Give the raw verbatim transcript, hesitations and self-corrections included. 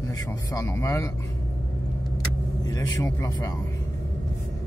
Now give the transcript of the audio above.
Là, je suis en phare normal. Et là, je suis en plein phare.